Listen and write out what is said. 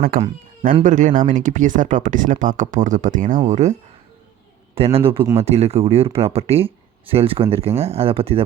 வணக்கம் நண்பர்களே, நாம் இன்றைக்கி பிஎஸ்ஆர் ப்ராப்பர்ட்டிஸில் பார்க்க போகிறது பார்த்திங்கன்னா ஒரு தென்னந்தோப்புக்கு மத்தியில் இருக்கக்கூடிய ஒரு ப்ராப்பர்ட்டி சேல்ஸ்க்கு வந்திருக்குங்க. அதை பற்றி தான்.